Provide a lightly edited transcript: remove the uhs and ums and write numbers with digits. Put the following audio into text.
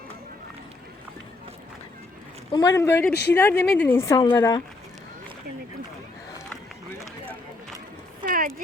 Umarım böyle bir şeyler demedin insanlara. Demedim. Sadece.